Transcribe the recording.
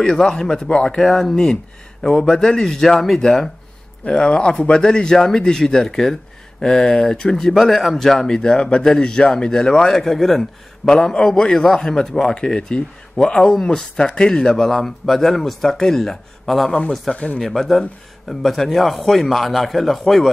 ئیضاحی مەتبوعەکەیان نین. و بەدەلیش جامدە، عفو بەدەلی جامدیشی دەرکرد، چونکی بەڵێ ئەم جامدە بەدەلیش جامدە لەوایە کە گرن، بەڵام ئەو بۆ ئیضاحی مەتبوعەکەیەتی و ئەو مستەقلە، بەڵام بەدەل مستەقلە، بەڵام ئەم مستەقل نییە، بەدەل بەتەنیا خۆی معناکە لە خۆی.